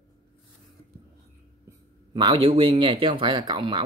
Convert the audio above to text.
Mão giữ nguyên nha, chứ không phải là cộng mão.